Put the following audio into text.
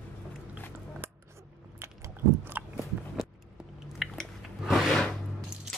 (no speech)